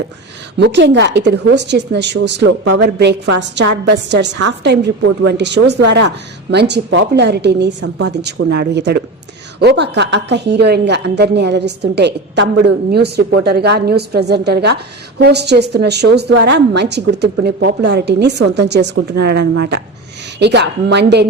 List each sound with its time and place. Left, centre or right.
0.6 s a woman's voice: right